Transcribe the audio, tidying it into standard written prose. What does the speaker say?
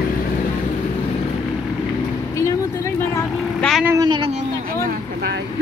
Tingnan mo tuloy, marami. Daanan mo na lang yung ano, sa bahay.